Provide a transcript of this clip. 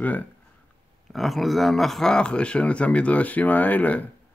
ואנחנו זה הנחה אחרי שראינו את המדרשים האלה.